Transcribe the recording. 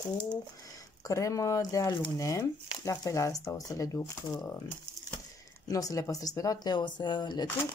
cu cremă de alune. La fel asta o să le duc, nu o să le păstrez pe toate, o să le duc.